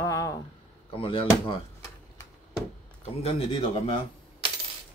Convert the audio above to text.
咁啊，呢一拎開，咁跟住呢度咁樣。